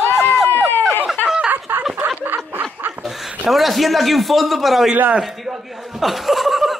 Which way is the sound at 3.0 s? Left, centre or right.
Centre.